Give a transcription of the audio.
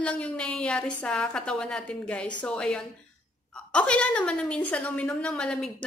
Lang yung nangyayari sa katawan natin, guys. So, ayun. Okay lang naman na minsan uminom ng malamig na